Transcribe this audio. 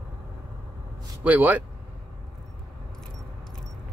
Wait, what?